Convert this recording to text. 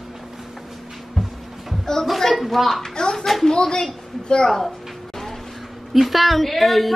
It looks like rock. It looks like molded throw. We found a